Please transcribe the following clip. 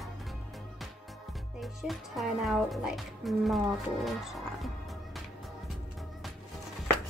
They should turn out like marbles.